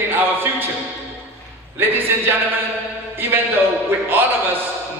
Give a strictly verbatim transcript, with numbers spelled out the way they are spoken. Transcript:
Our future. Ladies and gentlemen, even though we all of us.